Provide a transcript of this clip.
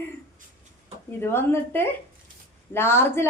ഇത് വന്നിട്ട് ലാർജ്.